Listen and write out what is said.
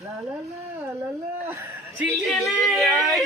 La la la la la. Chili.